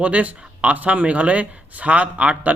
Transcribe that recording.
প্রদেশ, আসাম, মেঘালয়ে 7-8 তারিখ।